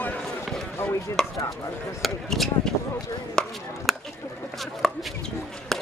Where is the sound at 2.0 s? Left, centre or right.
Centre.